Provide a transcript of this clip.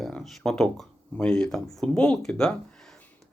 Шматок моєї там футболки, да?